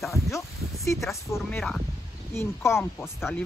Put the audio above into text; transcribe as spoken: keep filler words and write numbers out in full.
Si trasformerà in compost a livello